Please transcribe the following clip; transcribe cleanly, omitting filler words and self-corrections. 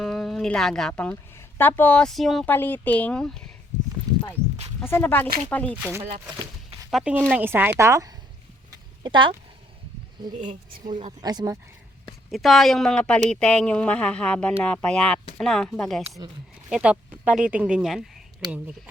Nilaga. Pang, tapos yung paliting. Five. Asan na bagis yung paliting? Wala pa. Patingin ng isa. Ito? Ito? Hindi eh. Small ata. Ay, ito yung mga paliting, yung mahahaba na payat. Ano, bagis? Ito, paliting din yan. Hindi.